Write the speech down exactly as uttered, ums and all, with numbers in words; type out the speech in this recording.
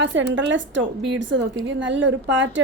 ആ സെൻട്രലെ സ്റ്റോ ബീഡ്സ് നോക്കിക്കേ, നല്ലൊരു പാറ്റേൺ.